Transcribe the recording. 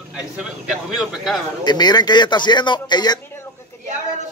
Ahí se ve, usted ha comido pescado. Y miren que ella está haciendo. Ella.